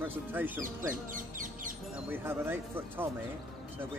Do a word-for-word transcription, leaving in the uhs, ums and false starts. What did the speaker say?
Presentation plinth, and we have an eight foot Tommy, so we